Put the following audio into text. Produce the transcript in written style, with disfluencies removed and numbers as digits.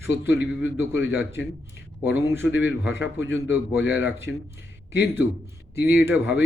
সত্য লিপিবদ্ধ করে যাচ্ছেন, পরমহংসদেবের ভাষা পর্যন্ত বজায় রাখছেন। কিন্তু তিনি এটা ভাবেন।